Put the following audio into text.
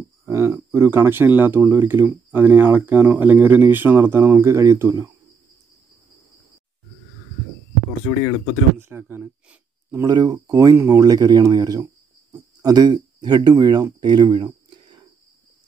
ഒരു കണക്ഷൻ ഇല്ലാത്തതുകൊണ്ട് ഒരിക്കലും അതിനെ അളക്കാനോ അല്ലെങ്കിൽ ഒരു നിരീക്ഷണം നടത്താനോ നമുക്ക് കഴിയത്തുമില്ല. കുറച്ചുകൂടി എളുപ്പത്തിൽ മനസ്സിലാക്കാൻ നമ്മളൊരു കോയിൻ മുകളിലേക്ക് എറിയുകയാണെന്ന് വിചാരിച്ചോ. അത് ഹെഡും വീഴാം, ടെയിലും വീഴാം.